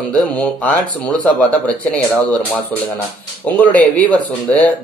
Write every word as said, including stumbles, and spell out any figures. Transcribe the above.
வந்து ஆட்ஸ் முழுசா பார்த்தா பிரச்சனை ஏதாவது வருமா சொல்லுங்கண்ணா. உங்களுடைய வியூவர்ஸ் வந்து.